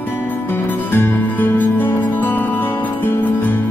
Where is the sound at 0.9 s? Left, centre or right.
Left.